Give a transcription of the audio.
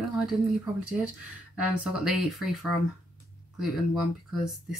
I didn't, you probably did. So I got the free from gluten one because this